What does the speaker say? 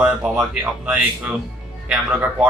है बाबा के अपना एक कैमरा का।